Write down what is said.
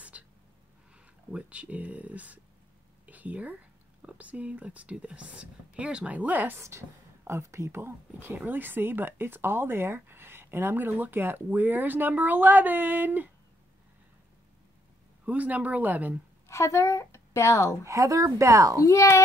Which is here. Oopsie, let's do this. Here's my list of people. You can't really see, but it's all there. And I'm going to look at where's number 11? Who's number 11? Heather Bell. Heather Bell. Yay!